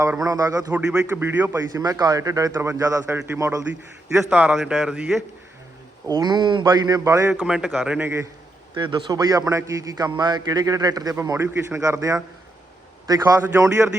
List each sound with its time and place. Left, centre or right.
0.0 s a man's voice: centre
6.1 s a man's voice: centre